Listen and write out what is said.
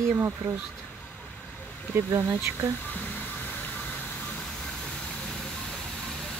Просто ребеночка.